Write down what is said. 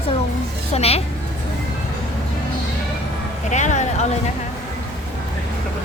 สลงสวยไหม อยากได้อะไรเอาเลยนะคะ